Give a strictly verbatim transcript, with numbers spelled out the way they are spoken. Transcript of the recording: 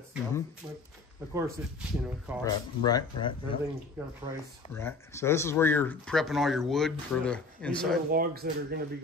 Stuff. Mm-hmm. But of course, it you know it costs. Right, right, right. Everything's got a price. Right. So this is where you're prepping all your wood for the inside. These are the logs that are going to be.